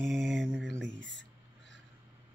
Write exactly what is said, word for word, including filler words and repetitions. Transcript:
And release.